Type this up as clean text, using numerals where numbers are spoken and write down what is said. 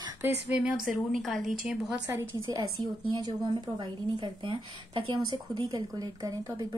तो इस वे में आप ज़रूर निकाल लीजिए। बहुत सारी चीज़ें ऐसी होती हैं जो वो हमें प्रोवाइड ही नहीं करते हैं, ताकि हम उसे खुद ही कैलकुलेट करें। तो आप एक बार।